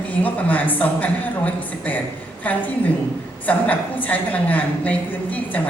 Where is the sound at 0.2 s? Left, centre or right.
Centre.